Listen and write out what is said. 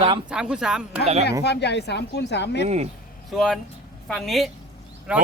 3 3คูณ3 เนี่ยความใหญ่3คูณ3เมตร ส่วนฝั่งนี้